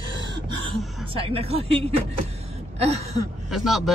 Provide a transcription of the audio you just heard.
Technically. That's not bad.